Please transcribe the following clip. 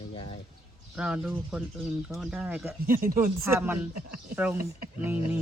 ยาย รอดูคนอื่นก็ได้ก็ ถ้ามันตรงนี่นี่